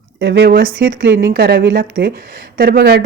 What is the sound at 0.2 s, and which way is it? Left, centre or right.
A woman's voice, right.